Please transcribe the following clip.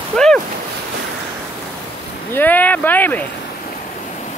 Woo! Yeah, baby!